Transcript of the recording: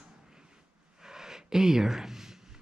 Air.